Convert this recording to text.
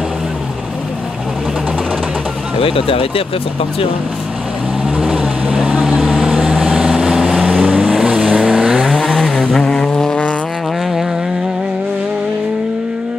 Et ouais, quand t'es arrêté, après, faut repartir. Hein.